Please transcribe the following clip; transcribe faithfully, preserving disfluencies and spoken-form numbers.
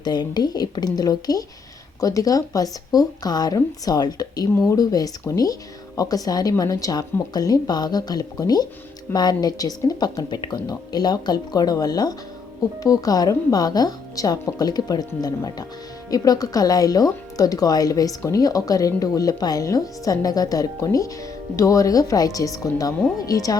అండి. ఇప్పుడు ఇందులోకి కొద్దిగా పసుపు, కారం, సాల్ట్ ఈ మూడు వేసుకుని ఒకసారి మనం చేప ముక్కల్ని బాగా కలుపుకొని మ్యారినేట్ చేసుకుని పక్కన పెట్టుకుందాం. ఇలా కలుపుకోవడం వల్ల ఉప్పు కారం బాగా చేప ముక్కలకి పడుతుందనమాట. ఇప్పుడు ఒక కళాయిలో కొద్దిగా ఆయిల్ వేసుకొని ఒక రెండు ఉల్లిపాయలను సన్నగా తరుక్కొని దోరగా ఫ్రై చేసుకుందాము. ఈ చేప.